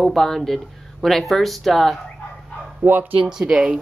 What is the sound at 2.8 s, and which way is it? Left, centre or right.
Speech, right.